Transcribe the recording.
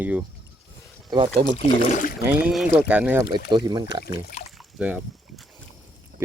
อยู่ แต่ว่าตัวเมื่อกี้มันใหญ่กว่ากันนะครับไอ้ตัวที่มันกัดนี่ นะครับ